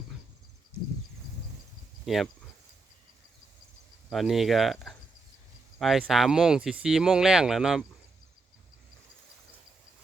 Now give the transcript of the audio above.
เนี่ยครับ ตอนนี้ก็ บ่าย 3 โมงสิ 4 โมงแลงแล้วเนาะ